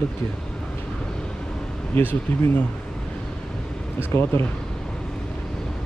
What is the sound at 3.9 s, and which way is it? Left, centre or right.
Speech, left.